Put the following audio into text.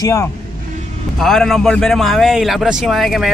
Ahora nos volveremos a ver y la próxima vez que me